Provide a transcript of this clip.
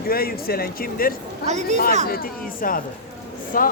Göğe yükselen kimdir? Hazreti İsa. Hazreti İsa'dır. Sağ.